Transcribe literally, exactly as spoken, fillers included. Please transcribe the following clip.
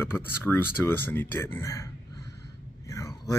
Put the screws to us and he didn't. You know,